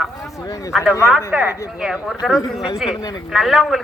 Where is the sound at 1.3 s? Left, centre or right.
Right.